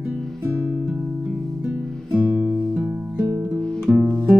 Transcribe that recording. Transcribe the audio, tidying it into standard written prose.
(no speech)